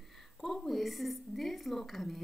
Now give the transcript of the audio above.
Como esses deslocamentos.